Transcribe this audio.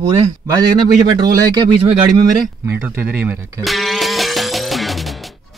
पूरे। भाई देखना पीछे पेट्रोल है क्या बीच में गाड़ी में मेरे? मीटर तो इधर ही मेरा। क्या।